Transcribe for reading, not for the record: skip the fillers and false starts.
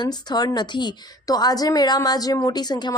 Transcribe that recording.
સ્થળ નથી, તો આજે મેળામાં જે મોટી સંખ્યામાં.